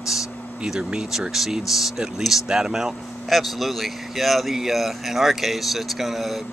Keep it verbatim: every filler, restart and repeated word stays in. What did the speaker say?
Either meets or exceeds at least that amount? Absolutely. Yeah, the uh, in our case, it's gonna